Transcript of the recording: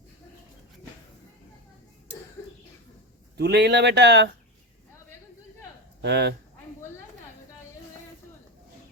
তুলে নিলাম এটা। হ্যাঁ।